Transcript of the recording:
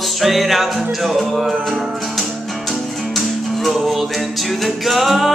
Straight out the door, rolled into the garden.